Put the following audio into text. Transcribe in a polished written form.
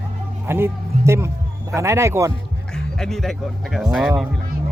อันนี้เต็ม อันไหนได้ก่อน อันนี้ได้ก่อน แล้วก็ใส่อันนี้ทีหลัง